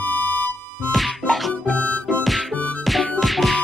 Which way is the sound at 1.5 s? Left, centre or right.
Centre.